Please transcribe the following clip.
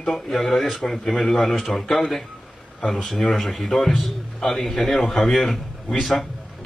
Y agradezco en primer lugar a nuestro alcalde, a los señores regidores, al ingeniero Javier Huiza.